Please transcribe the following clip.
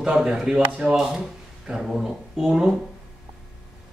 De arriba hacia abajo, carbono 1,